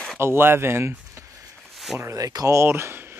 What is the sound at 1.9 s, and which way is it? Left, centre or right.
Speech, right.